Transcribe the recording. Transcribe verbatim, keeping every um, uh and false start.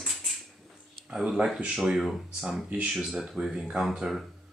I would like to show you some issues that we've encountered.